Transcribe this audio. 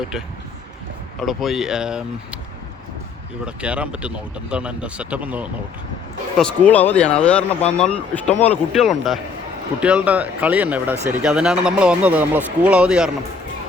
പോയിട്ട് അവിടെ പോയി ഇവിടെ കയറാൻ പറ്റും നോക്കട്ടെ. എന്താണ് എന്റെ സെറ്റപ്പ് എന്ന് നോക്കട്ടെ. ഇപ്പോൾ സ്കൂൾ അവധിയാണ്, അത് കാരണം വന്നാൽ ഇഷ്ടംപോലെ കുട്ടികളുണ്ട്. കുട്ടികളുടെ കളി തന്നെ ഇവിടെ ശരിക്കും. അതിനാണ് നമ്മൾ വന്നത്, നമ്മളെ സ്കൂൾ അവധി കാരണം.